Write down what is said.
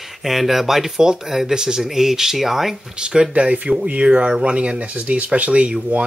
And by default, this is an AHCI, which is good if you are running an SSD, especially you